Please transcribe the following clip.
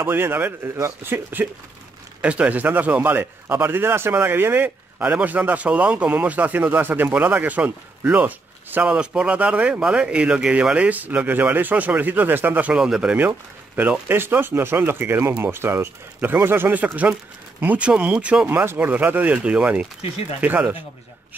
Muy bien, a ver, sí. Esto es Standard Showdown, vale. A partir de la semana que viene haremos Standard Showdown, como hemos estado haciendo toda esta temporada, que son los sábados por la tarde, ¿vale? Y lo que os llevaréis son sobrecitos de Standard Showdown de premio. Pero estos no son los que queremos mostraros. Los que hemos mostrado son estos que son mucho, mucho más gordos. Ahora te doy el tuyo, Manny. Sí, tranquilo, Fijaros. No tengo prisa.